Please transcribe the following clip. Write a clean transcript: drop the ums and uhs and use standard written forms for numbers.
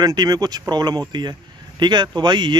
Warranty में कुछ problem होती है, ठीक है। तो भाई ये।